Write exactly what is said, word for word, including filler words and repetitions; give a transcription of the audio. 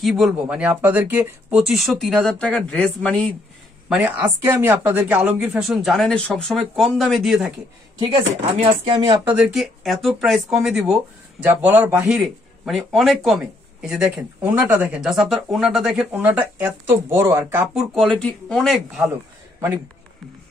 কি বলবো, মানে আপনাদেরকে পঁচিশশো তিন হাজার টাকা ড্রেস, মানে মানে আজকে আমি আপনাদেরকে আলমগীর ফ্যাশন জানেন সবসময় কম দামে দিয়ে থাকে, ঠিক আছে। আমি আজকে আমি আপনাদেরকে এত প্রাইস কমে দিব যা বলার বাহিরে, মানে অনেক কমে। এই যে দেখেন ওড়নাটা দেখেন, জাস্ট আপনার ওড়নাটা দেখেন, ওড়নাটা এত বড় আর কাপড় কোয়ালিটি অনেক ভালো, মানে।